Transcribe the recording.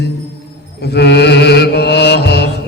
Wybaw.